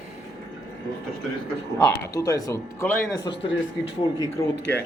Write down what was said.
144. A, tutaj są kolejne 144 krótkie.